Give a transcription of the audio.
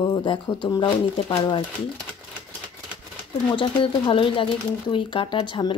দেখো তোমরাও নিতে পারো আর কি। তো মোচা খেতে তো ভালোই লাগে, কিন্তু এই কাটার ঝামেলা।